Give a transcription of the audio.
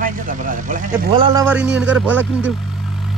ए भोला lover यिनी गरेर भोला किनिदिउँ।